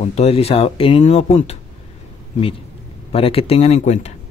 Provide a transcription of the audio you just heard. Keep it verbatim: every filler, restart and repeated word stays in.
Punto deslizado en el mismo punto. Miren, para que tengan en cuenta.